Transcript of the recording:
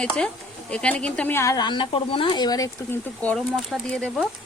হয়েছে। এখানে কিন্তু আমি আর রান্না করব না। এবারে একটু কিন্তু গরম মশলা দিয়ে দেব।